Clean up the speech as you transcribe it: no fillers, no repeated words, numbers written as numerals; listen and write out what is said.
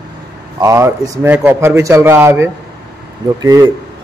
और इसमें एक ऑफर भी चल रहा है अभी, जो कि।